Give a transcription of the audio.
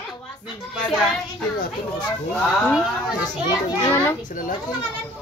Ano? Sa lalaki.